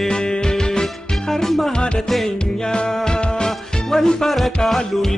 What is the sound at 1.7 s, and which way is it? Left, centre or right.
Music, left.